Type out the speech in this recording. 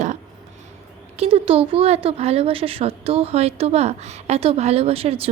কিন্তু তবুও এত ভালোবাসা সত্ত্বেও হয়তো বা এত ভালোবাসার।